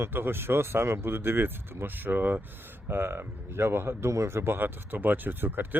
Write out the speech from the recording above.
Того, що саме буду дивитися, тому що я думаю, вже багато хто бачив цю картину.